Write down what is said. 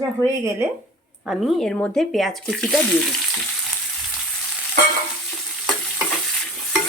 হয়ে গেলে আমি এর মধ্যে পেঁয়াজ কুচিটা দিয়ে দিচ্ছি।